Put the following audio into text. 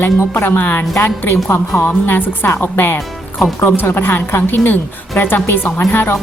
และงบประมาณด้านเตรียมความพร้อมงานศึกษาออกแบบของกรมชลประทานครั้งที่ 1 ประจำปี